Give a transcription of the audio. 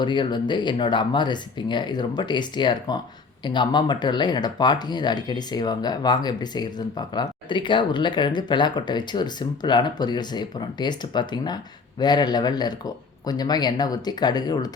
பொரியல் வந்து என்னோடய அம்மா ரெசிபிங்க. இது ரொம்ப டேஸ்டியாக இருக்கும். எங்கள் அம்மா மட்டும் இல்லை, என்னோடய பாட்டியும் இதை அடிக்கடி செய்வாங்க. வாங்க எப்படி செய்கிறதுன்னு பார்க்கலாம். கத்திரிக்காய், உருளைக்கிழங்கு, பலாக்கொட்டை வச்சு ஒரு சிம்பிளான பொரியல் செய்ய போகிறோம். டேஸ்ட்டு பார்த்திங்கன்னா வேறு லெவலில் இருக்கும். கொஞ்சமாக எண்ணெய் ஊற்றி கடுகு, உளுத்தம்.